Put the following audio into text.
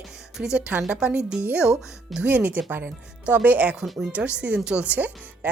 ফ্রিজে ঠান্ডা পানি দিয়েও ধুয়ে নিতে পারেন। তবে এখন উইন্টার সিজন চলছে।